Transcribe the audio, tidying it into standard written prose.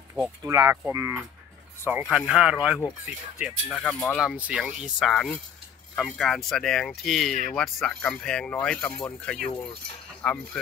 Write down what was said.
6 ตุลาคม 2567 นะครับ หมอลำเสียงอีสาน ทำการแสดงที่วัดสระกำแพงน้อยตำบลขยุงอำเภอ